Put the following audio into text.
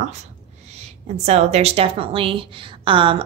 And so there's definitely